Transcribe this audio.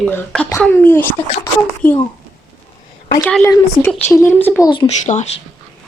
Kapanmıyor işte, kapanmıyor. Ayarlarımızı, şeylerimizi bozmuşlar.